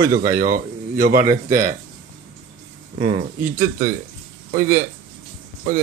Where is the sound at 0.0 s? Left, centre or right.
Right.